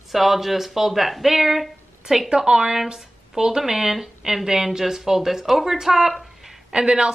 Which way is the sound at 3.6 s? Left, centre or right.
Centre.